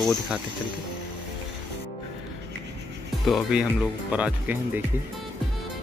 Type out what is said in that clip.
वो दिखाते हैं चल के। तो अभी हम लोग ऊपर आ चुके हैं, देखिए।